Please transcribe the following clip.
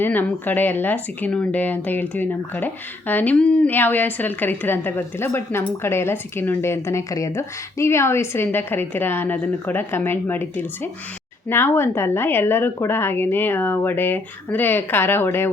ನಮ್ಮ ಕಡೆ ಎಲ್ಲ ಸಿಕ್ಕಿನ ಉಂಡೆ ಅಂತ ಹೇಳ್ತೀವಿ ನಮ್ಮ ಕಡೆ. ನಿಮ್ಮ ಯಾವ ಯಾವ ಹೆಸರಲ್ಲಿ ಕರಿತೀರಾ ಅಂತ ಗೊತ್ತಿಲ್ಲ, ಬಟ್ ನಮ್ಮ ಕಡೆ ಎಲ್ಲ ಸಿಕ್ಕಿನ ಉಂಡೆ ಅಂತಲೇ ಕರೆಯೋದು. ನೀವು ಯಾವ ಹೆಸರಿಂದ ಕರಿತೀರಾ ಅನ್ನೋದನ್ನು ಕೂಡ ಕಮೆಂಟ್ ಮಾಡಿ ತಿಳಿಸಿ. ನಾವು ಅಂತಲ್ಲ, ಎಲ್ಲರೂ ಕೂಡ ಹಾಗೆಯೇ ವಡೆ ಅಂದರೆ ಖಾರ ವಡೆ.